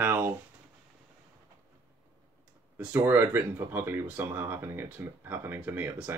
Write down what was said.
How the story I'd written for Pugley was somehow happening to me at the same